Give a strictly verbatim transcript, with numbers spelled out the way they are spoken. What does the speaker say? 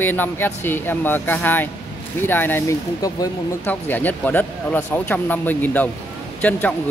năm S M K hai. Mỹ đài này mình cung cấp với một mức thóc rẻ nhất của đất, đó là sáu trăm năm mươi nghìn đồng. Trân trọng gửi.